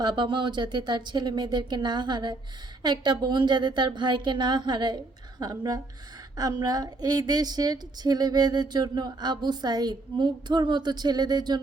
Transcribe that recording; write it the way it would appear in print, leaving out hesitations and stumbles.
বাবা মাও যাতে তার ছেলে মেয়েদেরকে না হারায়, একটা বোন যাতে তার ভাইকে না হারায়। আমরা আমরা এই দেশের ছেলে মেয়েদের জন্য, আবু সাঈদ মুগ্ধর মতো ছেলেদের জন্য।